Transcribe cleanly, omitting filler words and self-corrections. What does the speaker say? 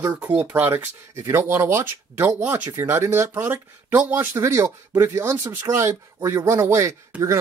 Cool products. If you don't want to watch, don't watch. If you're not into that product, don't watch the video. But if you unsubscribe or you run away, you're going to